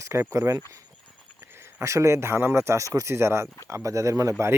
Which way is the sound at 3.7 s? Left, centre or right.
Right.